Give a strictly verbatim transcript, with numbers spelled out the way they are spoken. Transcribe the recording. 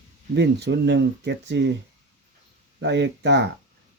วินศูนย์หนึ่งเจ็ดสี่ ลาเอกตา